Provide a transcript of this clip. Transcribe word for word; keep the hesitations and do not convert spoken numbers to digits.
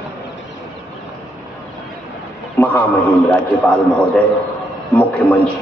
महामहिम राज्यपाल महोदय, मुख्य मंच।